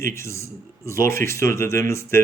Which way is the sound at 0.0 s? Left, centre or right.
Left.